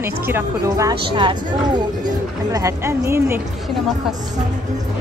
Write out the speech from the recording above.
Itt kirakodó vásár, ó, meg lehet enni, inni, finomak asszony.